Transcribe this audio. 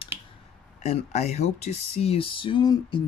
And I hope to see you soon in